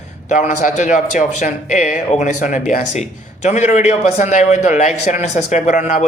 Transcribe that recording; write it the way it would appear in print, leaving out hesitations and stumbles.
તો આપણો સાચો જવાબ છે ઓપ્શન એ, 1982. જો મિત્રો, વિડીયો પસંદ આવ્યો હોય તો લાઇક, શેર અને સબસ્ક્રાઈબ કરવાનું ના.